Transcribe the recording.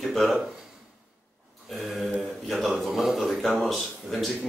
Και πέρα, για τα δεδομένα τα δικά μας δεν ξεκινήσαμε.